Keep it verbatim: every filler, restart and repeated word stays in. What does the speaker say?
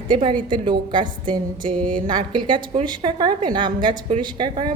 বাড়িতে বাড়িতে লোক আসতেন যে নারকেল গাছ পরিষ্কার করাবেন, আম গাছ পরিষ্কার করাবেন।